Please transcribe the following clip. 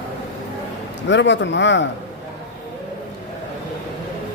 నిద్రపోతున్నా.